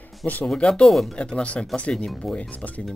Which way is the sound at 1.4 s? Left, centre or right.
Left.